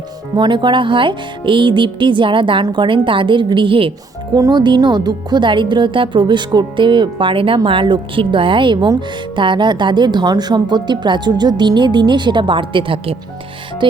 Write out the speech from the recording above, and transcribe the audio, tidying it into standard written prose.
মনে করা হয় এই দীপটি যারা দান করেন তাদের গৃহে কোনো দিনও দুঃখ দারিদ্রতা প্রবেশ করতে পারে না মা লক্ষ্মীর দয়ায়, এবং তাদের ধন সম্পত্তি প্রাচুর্য দিনে দিনে সেটা বাড়তে থাকে। তো।